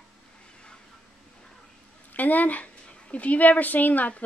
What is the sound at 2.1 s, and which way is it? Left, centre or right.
A woman's voice, left.